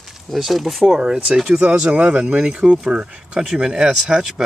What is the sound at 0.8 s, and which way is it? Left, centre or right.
Speech, centre.